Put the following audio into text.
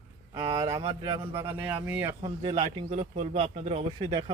আর আমার ড্রাগন বাগানে আমি এখন যে লাইটিংগুলো খুলবো আপনাদের অবশ্যই দেখাবো।